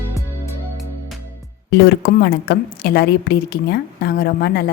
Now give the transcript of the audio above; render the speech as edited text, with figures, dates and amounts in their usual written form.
எல்லோருக்கும் வணக்கம். எல்லோரும் எப்படி இருக்கீங்க? நாங்கள் ரொம்ப நல்லா.